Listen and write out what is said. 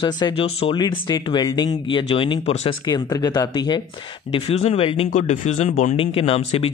Process है जो solid state welding या जॉइनिंग प्रोसेस के अंतर्गत आती है। डिफ्यूजन वेल्डिंग को डिफ्यूजन बॉन्डिंग के नाम से भी